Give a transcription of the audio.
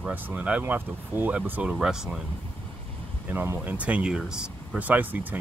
Wrestling. I haven't watched a full episode of wrestling in 10 years. Precisely 10.